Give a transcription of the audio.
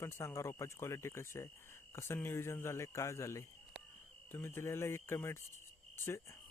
पण सांगा रोपाची क्वालिटी कशी आहे, कसं नियोजन झालं आहे, काय झालं आहे. तुम्ही दिलेल्या एक कमेंटचे.